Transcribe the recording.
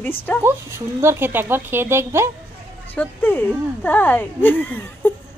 খুব সুন্দর খেতে, একবার খেয়ে দেখবে। সত্যি তাই?